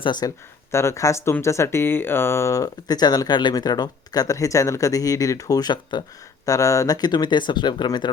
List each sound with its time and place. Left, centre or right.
0.0 s speech: left
0.7 s speech: left
6.4 s speech: left